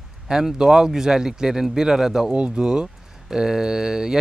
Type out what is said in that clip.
Hem doğal güzelliklerin bir arada olduğu,